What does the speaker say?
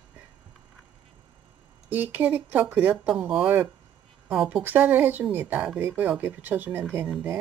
이 캐릭터 그렸던 걸 복사를 해줍니다. 그리고 여기 붙여주면 되는데요.